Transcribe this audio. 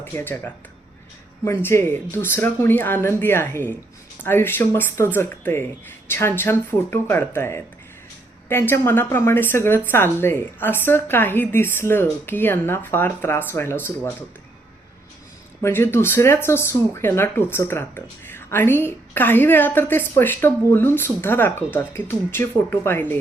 या जगात. म्हणजे दुसरा कुणी आनंदी आहे, आयुष्य मस्त जगतंय, छान छान फोटो काढतायत, त्यांच्या मनाप्रमाणे सगळं चाललंय, असं काही दिसलं की यांना फार त्रास व्हायला सुरुवात होते. म्हणजे दुसऱ्याचं सुख यांना टोचत राहतं आणि काही वेळा तर ते स्पष्ट बोलून सुद्धा दाखवतात की तुमचे फोटो पाहिले.